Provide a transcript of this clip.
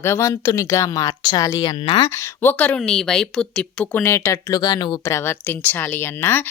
భగవంతునిగా మార్చాలి అన్నా, ఒకరు నీ వైపు తిప్పుకునేటట్లుగా నువ్వు ప్రవర్తించాలి అన్నా.